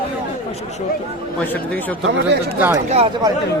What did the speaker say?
65 থেকে 70 পর্যন্ত যায়।